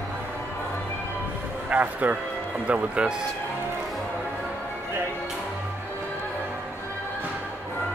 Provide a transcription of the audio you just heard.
After I'm done with this.